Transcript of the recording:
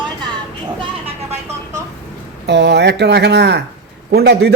ও, একটা রাখে না। কোনটা দুই?